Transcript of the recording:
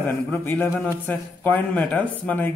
Group 11 হচ্ছে coin metals, মানে।